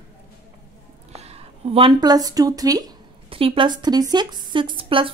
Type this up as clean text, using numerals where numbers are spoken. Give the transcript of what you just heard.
1 plus 2 3, 3 plus 3 6, 6 plus